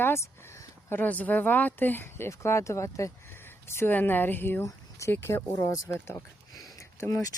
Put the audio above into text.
Час розвивати і вкладувати всю енергію тільки у розвиток. Тому що